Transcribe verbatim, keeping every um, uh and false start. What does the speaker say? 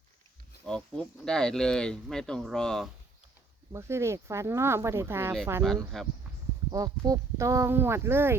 ออกปุ๊บได้เลยไม่ต้องรอ บ่คือเลขฝันเนาะบ่ได้ทา เลข ฝัน ครับ ออกปุ๊บตองวดเลย